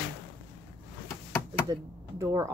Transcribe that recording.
The door.